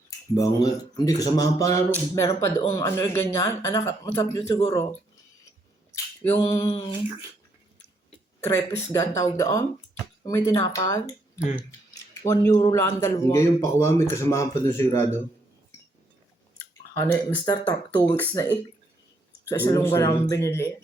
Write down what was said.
Bang, hindi kasamahan pa na ron. Meron pa doong ano eh, ganyan. Anak, masarap yun siguro. Yung crepes gan tawag doon. Yung may tinapay. €1 lang ang dalawa. Hindi yung pakwa, may kasamahan pa doon sigurado. Ano, Mr. 2 weeks na eh. Sa isang linggo 2 weeks na lang binili.